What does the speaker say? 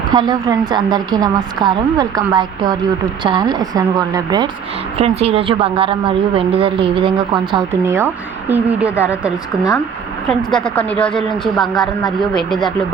Hello friends, అందరికీ నమస్కారం. Welcome back to our YouTube channel SN Gold Updates. Friends, ఈరోజు బంగారం మరియు వెండి ధరలు ఏ విధంగా కొనసాగుతున్నాయో ఈ వీడియో ద్వారా తెలుసుకుందాం. ఫ్రెండ్స్, గత కొన్ని రోజుల నుంచి బంగారం మరియు వెండి ధరలు